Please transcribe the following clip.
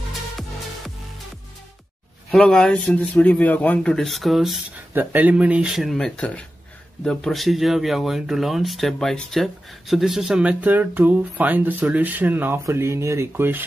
Hello guys, in this video we are going to discuss the elimination method. The procedure we are going to learn step by step. So this is a method to find the solution of a linear equation.